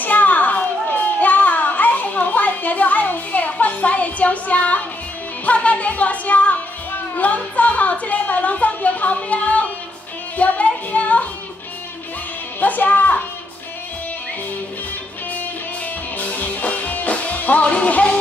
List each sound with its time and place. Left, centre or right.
0.0 s a sound: left
5.4 s speech: left
10.3 s music: left
12.5 s a child's voice: left
16.2 s music: left